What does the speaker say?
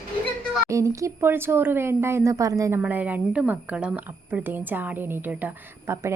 എനിക്കിപ്പോൾ ചോറ് വേണ്ട എന്ന് പറഞ്ഞ നമ്മുടെ രണ്ട് മക്കളും അപ്പോഴത്തേക്കും ചാടി എണീറ്റ് കേട്ടോ. പപ്പയുടെ.